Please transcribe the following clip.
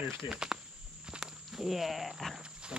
Stick. Yeah.